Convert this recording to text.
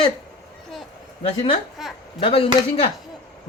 जाशील ना? डबा घेऊन जाशील का?